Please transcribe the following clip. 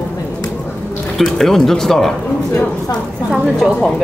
对，哎呦，你都知道了。上次九孔。